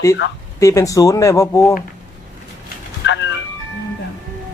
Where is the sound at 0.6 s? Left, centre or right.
Centre.